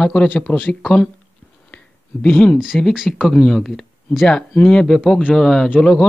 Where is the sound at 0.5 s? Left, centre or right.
Left.